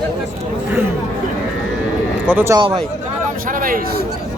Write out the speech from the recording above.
কত চাওয়া ভাই? 22.5।